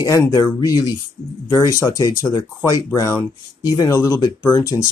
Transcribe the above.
End, they're really very sauteed, so they're quite brown, even a little bit burnt in.